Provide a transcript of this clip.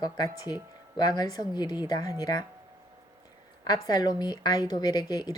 것 같이 왕을 섬기리이다 하니라. 압살롬이 아히도벨에게.